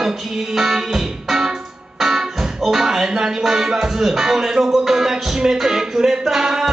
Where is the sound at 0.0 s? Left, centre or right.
Centre.